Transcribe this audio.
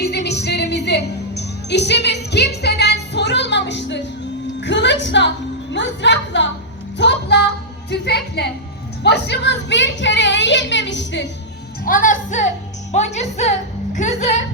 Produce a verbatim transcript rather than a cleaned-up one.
Bizim işlerimizi. İşimiz kimseden sorulmamıştır. Kılıçla, mızrakla, topla, tüfekle. Başımız bir kere eğilmemiştir. Anası, bacısı, kızı.